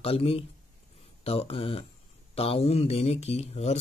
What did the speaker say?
कलमी ताउन देने की गर्ज़।